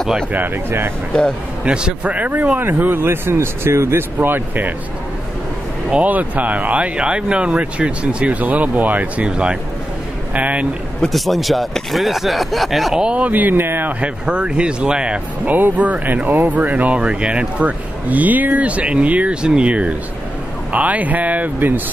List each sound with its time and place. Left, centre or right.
0.3 s speech: right
1.6 s speech: centre
2.6 s speech: right
5.9 s speech: right
11.1 s speech: centre
12.9 s speech: centre; by 13.9 s right
14.0 s speech: centre
15.4 s speech: right